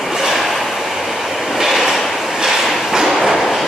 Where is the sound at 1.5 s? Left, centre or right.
Centre.